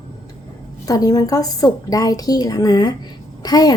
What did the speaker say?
ตอนนี้มันก็สุกได้ที่แล้วนะ ถ้าอยาก